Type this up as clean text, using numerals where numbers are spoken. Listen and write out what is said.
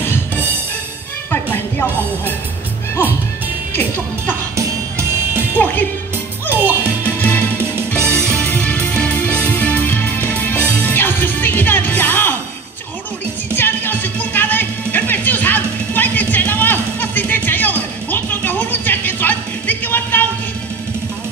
拜拜了后吼，哦，继续打，赶紧，哇！要是死啦你啊！这葫芦你真正你要是国家咧，会被纠缠，我一定食了啊！我身体这样的，我做个葫芦真健全，你叫我走去。